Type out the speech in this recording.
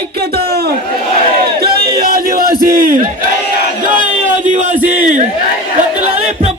ఐక్యత! జై ఆదివాసీ, జై ఆదివాసీ! వర్ధిల్లాలి.